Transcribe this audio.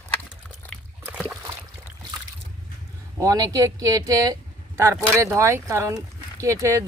অনেকে কেটে তারপরে ধয়, কারণ কেটে।